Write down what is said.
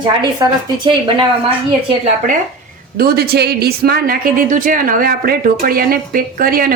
જાડી સરસથી છે એ બનાવવા માંગીએ છીએ, એટલે આપણે દૂધ છે એ ડીશમાં નાખી દીધું છે અને હવે આપણે ઢોકળિયાને પેક કરી અને